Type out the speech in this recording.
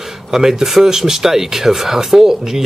I made the first mistake of, I thought